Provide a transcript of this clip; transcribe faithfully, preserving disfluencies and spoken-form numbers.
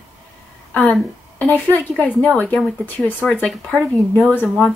Um, and I feel like you guys know, again, with the Two of Swords, like a part of you knows and wants